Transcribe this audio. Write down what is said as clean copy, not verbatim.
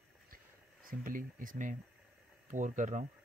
Simply इसमें पोर कर रहा हूँ।